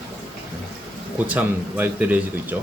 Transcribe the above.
고참 와일드레이지도 있죠.